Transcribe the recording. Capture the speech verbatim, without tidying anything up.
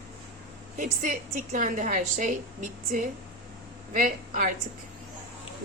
Hepsi tiklendi, her şey bitti ve artık.